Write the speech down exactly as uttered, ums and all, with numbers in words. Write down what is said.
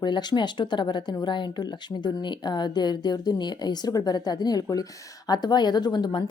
ಲಕ್ಷ್ಮಿ ಅಷ್ಟೋತ್ತರ ಬರುತ್ತೆ, ನೂರ ಎಂಟು ಲಕ್ಷ್ಮೀದು ನಿ ದೇವ್ರದ್ದು ನಿ ಹೆಸರುಗಳು ಬರುತ್ತೆ, ಅದನ್ನೇ ಹೇಳ್ಕೊಳ್ಳಿ. ಅಥವಾ ಯಾವುದಾದ್ರೂ ಒಂದು ಮಂತ್ರ.